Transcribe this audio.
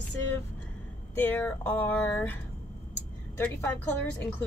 There are 35 colors, including